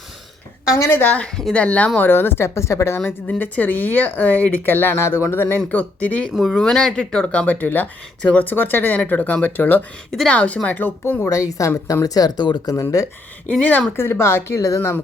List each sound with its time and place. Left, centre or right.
0.9 s speech: left
1.1 s speech: centre
2.0 s a woman's voice: left
3.2 s speech: left
6.3 s speech: centre; by 9.8 s left
10.2 s speech: left
11.0 s speech: left
11.3 s a woman's voice: left
12.0 s speech: left
13.5 s speech: left
13.9 s a woman's voice: left
14.8 s speech: left